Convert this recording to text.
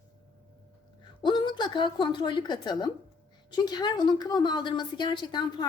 Unu mutlaka kontrollü katalım. Çünkü her unun kıvam aldırması gerçekten farklı.